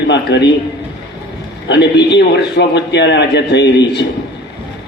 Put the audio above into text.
કરી અને બીજી વર્કશોપ અત્યારે આજે થઈ રહી છે.